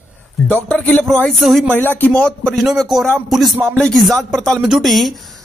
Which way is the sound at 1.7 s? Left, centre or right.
Left.